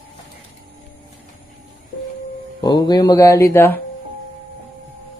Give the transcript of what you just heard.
Huwag kayong magalit ah.